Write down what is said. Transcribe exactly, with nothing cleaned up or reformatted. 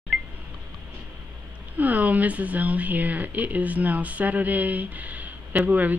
Hello, Missus Elm here. It is now Saturday, February.